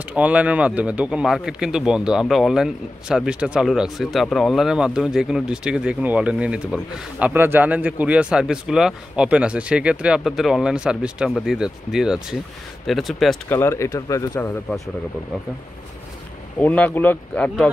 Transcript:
অনলাইনের মাধ্যমে, দোকান মার্কেট কিন্তু বন্ধ, আমরা অনলাইন সার্ভিসটা চালু রাখছি। তো আপনারা অনলাইনের মাধ্যমে যে কোনো ডিস্ট্রিক্টে যে কোনো ওয়ার্ল্ডে নিয়ে নিতে পারবেন। আপনারা জানেন যে কুরিয়ার সার্ভিসগুলো ওপেন আছে, সেই ক্ষেত্রে আপনাদের অনলাইন সার্ভিসটা আমরা দিয়ে যাচ্ছি। তো এটা হচ্ছে পেস্ট কালার, এটার প্রাইস 4500 টাকা পড়বে। ওকে, ওড়নাগুলো আর টপ।